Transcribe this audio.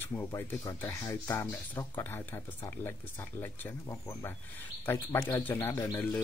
ឈ្មោះអ្វីទេគ្រាន់តែហៅតាមអ្នកស្រុកគាត់ហៅថាប្រាសាទលិចប្រាសាទលិចចឹងបងប្អូនបាទតែក្បាច់រចនាដែលនៅលើ។